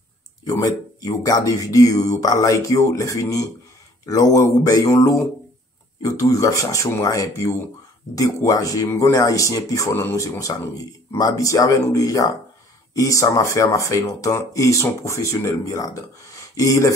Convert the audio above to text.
Yo mèt, yo gade videyo, yo pa like yo, lè fini, lè w wè ou bay yon lo, yo toujou ap chache yon mwayen pou yo dekouraje. M konnen Ayisyen pi fò nan nou se konsa nou ye. M abitye avè nou deja. E sa m ap fè a, m ap fè l lontan. E se yon pwofesyonèl m ye ladan. E lè.